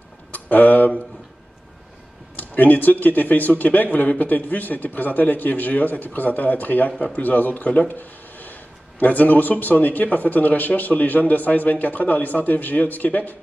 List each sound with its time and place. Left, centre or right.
0.3 s speech: left
2.3 s speech: left
7.9 s a sound: left
9.0 s speech: left